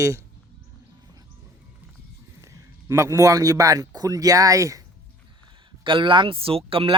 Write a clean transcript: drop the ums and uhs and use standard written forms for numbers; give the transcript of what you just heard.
หมากม่วงอยู่บ้านคุณยาย กำลังสุก กำล